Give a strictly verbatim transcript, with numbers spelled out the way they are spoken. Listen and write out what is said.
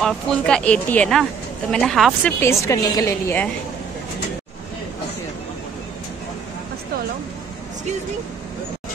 और फुल का एटी है ना, तो मैंने हाफ सिर्फ टेस्ट करने के लिए लिया है। Excuse me.